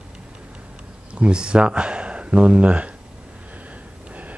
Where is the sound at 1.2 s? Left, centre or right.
Right.